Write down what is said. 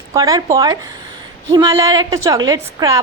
করার পর হিমালয়ের একটা চকলেট স্ক্রাব।